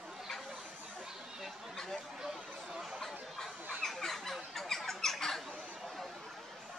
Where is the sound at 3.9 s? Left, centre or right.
Centre.